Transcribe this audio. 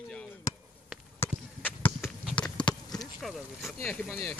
Nie szkoda by. Nie, chyba nie.